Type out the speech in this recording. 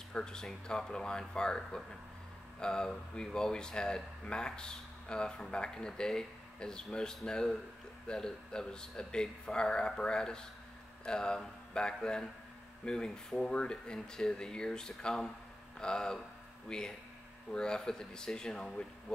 Purchasing top of the line fire equipment. We've always had Max from back in the day. As most know, that was a big fire apparatus back then. Moving forward into the years to come, we were left with the decision on.